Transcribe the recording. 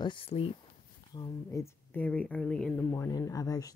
Asleep. It's very early in the morning. I've actually